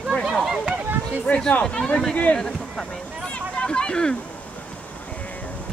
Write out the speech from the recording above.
She said she would never make political comments. And